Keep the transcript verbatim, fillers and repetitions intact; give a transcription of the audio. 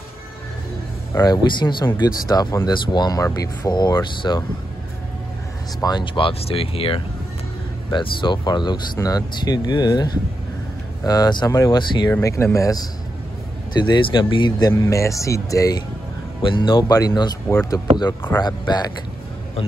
All right, we've seen some good stuff on this Walmart before, so SpongeBob's still here, but so far looks not too good. Uh, somebody was here making a mess. Today's gonna be the messy day when nobody knows where to put their crap back.